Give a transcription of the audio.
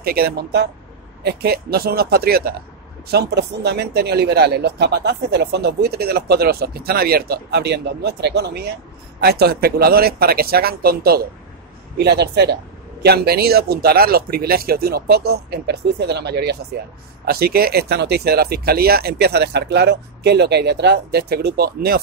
Que hay que desmontar es que no son unos patriotas, son profundamente neoliberales, los capataces de los fondos buitres y de los poderosos que están abriendo nuestra economía a estos especuladores para que se hagan con todo. Y la tercera, que han venido a apuntalar los privilegios de unos pocos en perjuicio de la mayoría social. Así que esta noticia de la Fiscalía empieza a dejar claro qué es lo que hay detrás de este grupo.